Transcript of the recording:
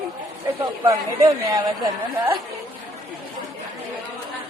ไปเข้ากล้องในเด้อแม่ว่าซั่นนะ